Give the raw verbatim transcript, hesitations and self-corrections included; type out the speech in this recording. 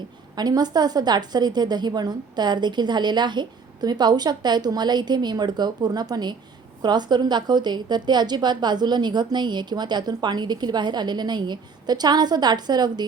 आणि मस्त असं दाटसर इथे दही बनवून तयार देखील झालेलं आहे. तुम्ही पाहू शकताय, तुम्हाला इथे मी मडकं पूर्णपणे क्रॉस करून दाखवते तर ते अजिबात बाजूला निघत नाही आहे किंवा त्यातून पाणी देखील बाहेर आलेलं नाही आहे. तर छान असं दाटसर अगदी.